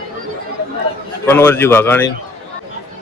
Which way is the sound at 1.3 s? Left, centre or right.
Centre.